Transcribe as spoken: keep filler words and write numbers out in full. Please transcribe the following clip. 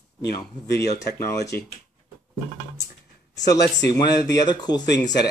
you know, video technology. So let's see, one of the other cool things that it